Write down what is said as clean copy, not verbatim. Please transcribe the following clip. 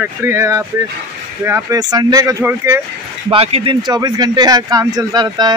Factory है यहाँ पे। तो यहाँ पे संडे को छोड़ के बाकी दिन 24 घंटे यहाँ काम चलता रहता है।